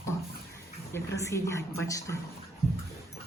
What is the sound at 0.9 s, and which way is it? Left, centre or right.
A woman's voice, centre.